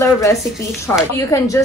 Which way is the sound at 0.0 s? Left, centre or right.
Centre.